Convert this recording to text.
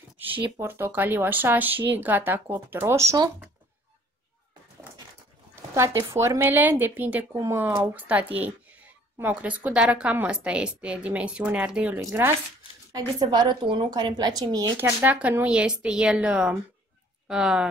Și portocaliu așa și gata copt roșu. Toate formele, depinde cum au stat ei, cum au crescut, dar cam asta este dimensiunea ardeiului gras. Haideți să vă arăt unul care îmi place mie, chiar dacă nu este el.